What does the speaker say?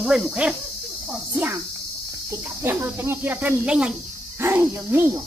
No es mujer. O sea, que cabrón, yo tenía que ir a traer mi leña y... Ay, Dios mío.